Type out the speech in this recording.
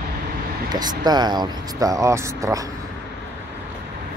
Mikäs tää on? Onks tää Astra?